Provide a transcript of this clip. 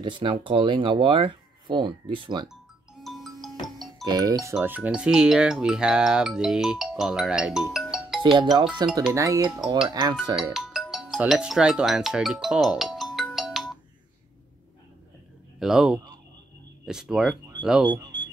It is now calling our phone, this one. Okay, so as you can see here, we have the caller ID. So you have the option to deny it or answer it. So let's try to answer the call. Hello? Does it work? Hello?